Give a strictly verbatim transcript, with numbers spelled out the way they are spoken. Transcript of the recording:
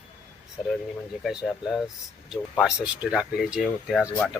सर्वांनी म्हणजे काय आपला जो पासष्ट दाखले जे होते आज वाटप.